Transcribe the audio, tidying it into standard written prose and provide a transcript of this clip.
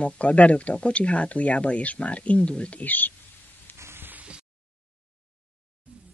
Belökte a kocsi hátuljába, és már indult is.